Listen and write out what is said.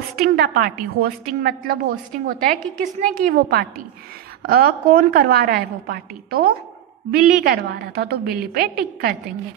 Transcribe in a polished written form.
Hosting the party, hosting मतलब hosting होता है कि किसने की वो पार्टी, कौन करवा रहा है वो पार्टी, तो बिली करवा रहा था, तो बिली पे टिक कर देंगे।